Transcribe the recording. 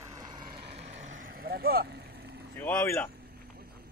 Llegó Ávila.